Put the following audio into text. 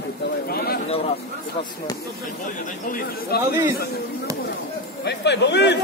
Um abraço. Até para a semana. Baliza! Vem, baliza!